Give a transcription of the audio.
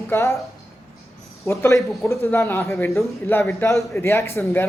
ஒத்துழைப்பு கொடுத்து தான் ஆக வேண்டும். இல்லாவிட்டால் ரியாக்ஷன் வேற.